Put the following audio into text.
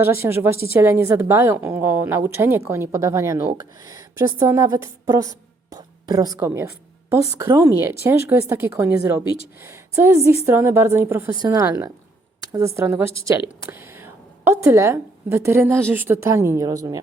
Zdarza się, że właściciele nie zadbają o nauczenie koni podawania nóg, przez co nawet w poskromie ciężko jest takie konie zrobić, co jest z ich strony bardzo nieprofesjonalne, ze strony właścicieli. O tyle weterynarze już totalnie nie rozumiem.